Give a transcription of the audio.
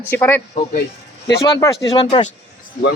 Separate. Okay. This one first, this one first. One.